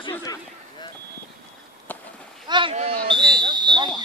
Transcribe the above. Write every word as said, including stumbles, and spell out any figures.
Hey!